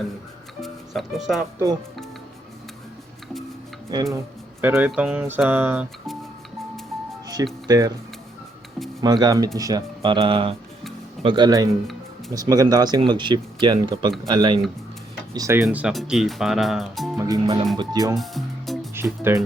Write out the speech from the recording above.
Sakto-sakto. Ayun o. Pero itong sa shifter, magamit niyo siya para mag-align. Mas maganda kasing mag-shift yan kapag align. Isa yun sa key para maging malambot yung shifter.